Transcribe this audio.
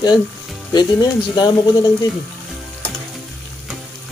Yan, pwede na yan. Sinama ko na lang din.